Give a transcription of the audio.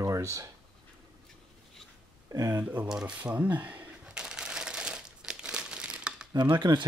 Yours. And a lot of fun. Now I'm not going to